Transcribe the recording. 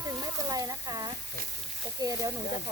ถึงไม่เป็นไรนะคะ โอเค เดี๋ยวหนูจะขอ